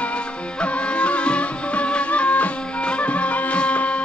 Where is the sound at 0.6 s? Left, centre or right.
Left.